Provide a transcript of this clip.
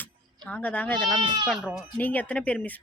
நாங்கள் தாங்க இதெல்லாம் மிஸ் பண்ணுறோம். நீங்கள் எத்தனை பேர் மிஸ்?